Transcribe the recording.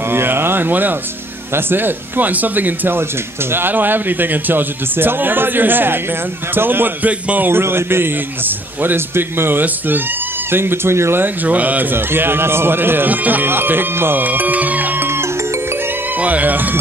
Yeah, and what else? That's it. Come on, something intelligent. I don't have anything intelligent to say. Tell them about your hat, man. Tell them what Big Mo really means. What is Big Mo? That's the thing between your legs or what? Yeah, that's what it is. Big Mo. Why,